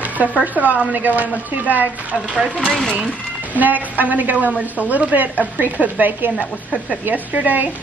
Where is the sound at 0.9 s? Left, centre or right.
Right.